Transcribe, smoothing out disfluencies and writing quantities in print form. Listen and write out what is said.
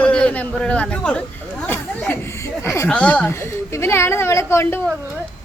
പുതിയൊരു മെമ്പറോട് വന്നിട്ടുണ്ട്. ഇവനാണ് നമ്മളെ കൊണ്ടുപോകുന്നത്.